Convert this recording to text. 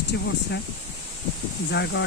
বৃষ্টি পড়ছে, যার কারণে।